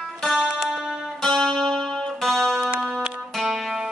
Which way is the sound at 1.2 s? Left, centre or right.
Centre.